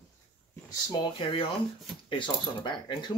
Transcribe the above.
Small carry-on is also on the back. And to